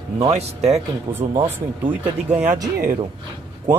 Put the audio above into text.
Nós técnicos, o nosso intuito é de ganhar dinheiro.